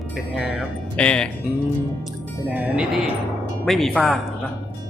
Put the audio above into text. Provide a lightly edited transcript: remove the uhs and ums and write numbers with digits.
เป็นแอร์ครับ แอร์ เป็นแอร์นี่ที่ไม่มีฝ้านะ